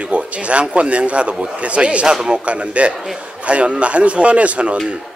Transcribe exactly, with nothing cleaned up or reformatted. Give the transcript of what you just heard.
그리고 재산권 행사도 못해서 이사도 못 가는데 과연 한수원에서는.